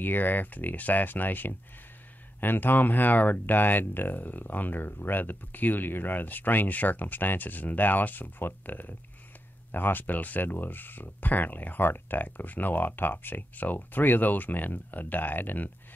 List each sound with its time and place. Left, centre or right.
0.0 s speech: left